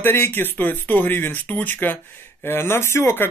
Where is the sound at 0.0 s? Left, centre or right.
Left.